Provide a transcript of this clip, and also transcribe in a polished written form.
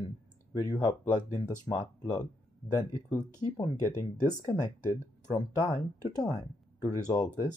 Where you have plugged in the smart plug, then it will keep on getting disconnected from time to time. To resolve this,